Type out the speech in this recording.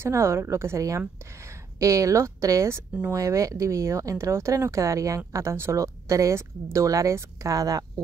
Lo que serían los 3, 9 dividido entre los 3 nos quedarían a tan solo $3 cada uno.